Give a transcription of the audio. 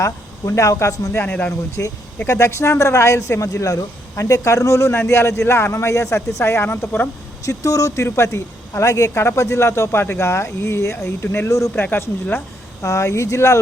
ఉండే అవకాశం ఉంది అనే దాని గురించి. ఇక దక్షిణాంధ్ర రాయలసీమ జిల్లాలు అంటే కర్నూలు, నంద్యాల జిల్లా, అన్నమయ్య, సత్యసాయి, అనంతపురం, చిత్తూరు, తిరుపతి, అలాగే కడప జిల్లాతో పాటుగా ఇటు నెల్లూరు, ప్రకాశం జిల్లా, ఈ జిల్లాల్లో.